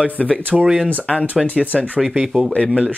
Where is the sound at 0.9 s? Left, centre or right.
Left.